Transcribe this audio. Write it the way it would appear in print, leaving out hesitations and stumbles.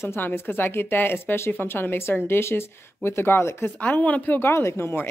Sometimes is because I get that, especially if I'm trying to make certain dishes with the garlic, because I don't want to peel garlic no more.